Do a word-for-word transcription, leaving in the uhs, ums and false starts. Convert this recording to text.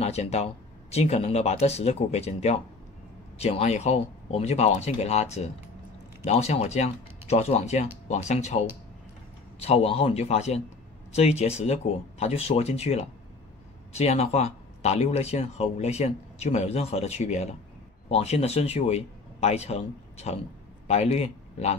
拿剪刀，尽可能的把这十字骨给剪掉。剪完以后，我们就把网线给拉直，然后像我这样抓住网线往上抽，抽完后你就发现这一节十字骨它就缩进去了。这样的话，打六类线和五类线就没有任何的区别了。网线的顺序为白橙橙、白绿蓝。